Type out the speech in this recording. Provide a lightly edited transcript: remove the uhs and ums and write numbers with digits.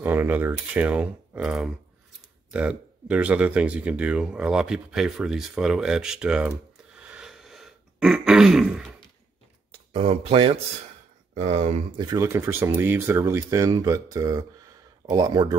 On another channel, that there's other things you can do. A lot of people pay for these photoetched plants. If you're looking for some leaves that are really thin, but a lot more